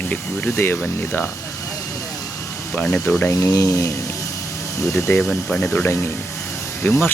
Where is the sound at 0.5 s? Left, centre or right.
Left.